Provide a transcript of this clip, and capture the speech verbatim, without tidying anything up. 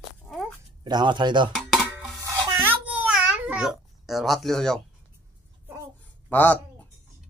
এটা আমার থালি দাও। এবার ভাত নিয়ে যাও, ভাত।